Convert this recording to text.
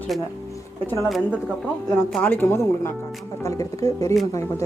வச்சுருங்க. வச்சு நல்லா வெந்ததுக்கப்புறம் இதை நான் தாளிக்கும் போது உங்களுக்கு நான் சாம்பார் தாளிக்கிறதுக்கு பெரிய வெங்காயம் கொஞ்சம்.